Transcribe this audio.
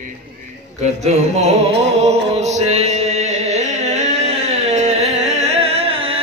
कदमों से।